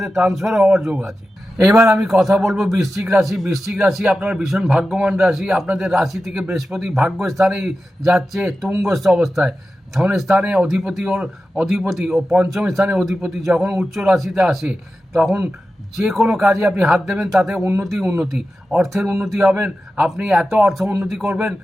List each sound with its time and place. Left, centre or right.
0.0 s speech: centre
17.6 s a man's voice: right
17.8 s speech: centre